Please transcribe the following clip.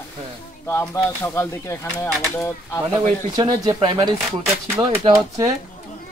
তো আমরা সকাল দিকে এখানে আমাদের মানে ওই পিছনের যে প্রাইমারি স্কুলটা ছিল এটা হচ্ছে।